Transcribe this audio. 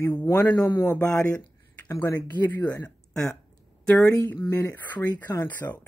You want to know more about it, I'm going to give you a 30-minute free consult.